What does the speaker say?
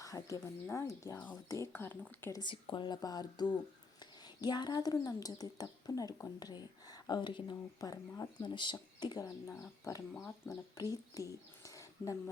ಭಾಗ್ಯವನ್ನು ಯಾವುದೇ ಕಾರಣಕ್ಕೂ ಕೆಡಿಸಿಕೊಳ್ಳಬಾರ್ದು. ಯಾರಾದರೂ ನಮ್ಮ ಜೊತೆ ತಪ್ಪು ನಡ್ಕೊಂಡ್ರೆ ಅವರಿಗೆ ನಾವು ಪರಮಾತ್ಮನ ಶಕ್ತಿಗಳನ್ನು, ಪರಮಾತ್ಮನ ಪ್ರೀತಿ ನಮ್ಮ.